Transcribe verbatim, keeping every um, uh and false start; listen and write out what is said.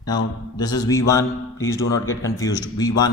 Now this is V one, please do not get confused. V one.